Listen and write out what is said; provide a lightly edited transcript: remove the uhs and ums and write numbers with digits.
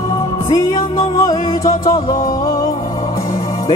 只因空虛蹉跎落。